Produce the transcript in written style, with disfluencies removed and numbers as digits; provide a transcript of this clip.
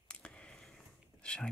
The shiny.